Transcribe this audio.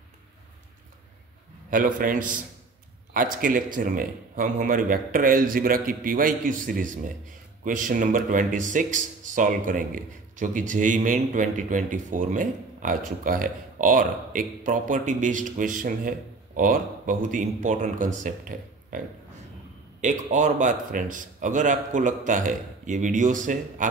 Hello friends, आज के lecture में हम हमारी वेक्टर एल्जेब्रा की PYQ series में question number 26 solve करेंगे, जो कि जेईई मेन 2024 में आ चुका है और एक property based question है और बहुत ही इंपॉर्टेंट कंसेप्ट है, राइट। एक और बात फ्रेंड्स, अगर आपको लगता है ये वीडियो से।